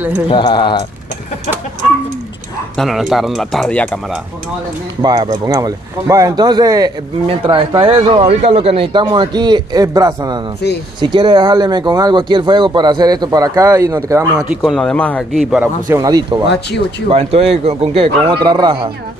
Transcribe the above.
No, no, no está agarrando la tarde ya, camarada. Vaya, pues pongámosle. Vaya, entonces, mientras está eso, ahorita lo que necesitamos aquí es brasa, nano. Sí. Si quieres dejarle con algo aquí el fuego para hacer esto para acá y nos quedamos aquí con lo demás aquí para poner un ladito, va. Va, chivo, chivo. Va, entonces, ¿con qué? Con otra raja.